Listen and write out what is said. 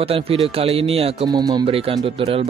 Video kali ini aku mau memberikan tutorial.